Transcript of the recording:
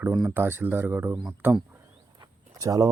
ఇక్కడ ఉన్న తహసీల్దార్ గారు మొత్తం చాలా.